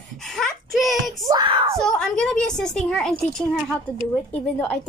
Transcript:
Hat tricks! Wow! So I'm gonna be assisting her and teaching her how to do it, even though I think